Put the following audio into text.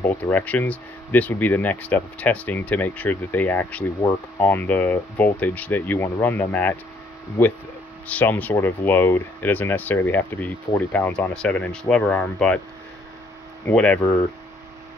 Both directions. This would be the next step of testing to make sure that they actually work on the voltage that you want to run them at with some sort of load. It doesn't necessarily have to be 40 pounds on a 7-inch lever arm, but whatever.